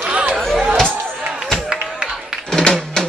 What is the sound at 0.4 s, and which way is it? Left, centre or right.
Music, centre.